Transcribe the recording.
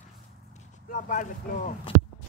La balle maintenant.